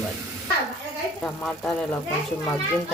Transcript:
టమాటాలు ఇలా కొంచెం మగ్గిన.